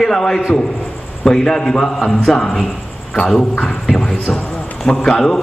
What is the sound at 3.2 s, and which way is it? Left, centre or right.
A man's voice, centre.